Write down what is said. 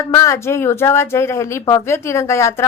આજે યોજાવા જઈ રહેલી ભવ્ય તિરંગા યાત્રા.